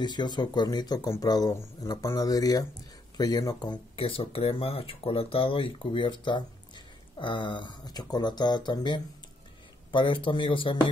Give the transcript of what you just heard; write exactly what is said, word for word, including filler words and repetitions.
Delicioso cuernito comprado en la panadería, relleno con queso crema achocolatado y cubierta achocolatada también. Para esto, amigos, amigos.